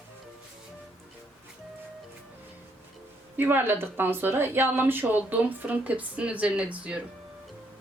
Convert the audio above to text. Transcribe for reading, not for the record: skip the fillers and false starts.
Yuvarladıktan sonra yağlamış olduğum fırın tepsisinin üzerine diziyorum.